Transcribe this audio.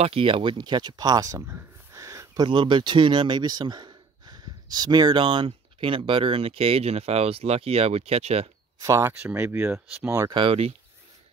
Lucky I wouldn't catch a possum. Put a little bit of tuna, maybe some smeared on peanut butter in the cage, and if I was lucky, I would catch a fox or maybe a smaller coyote.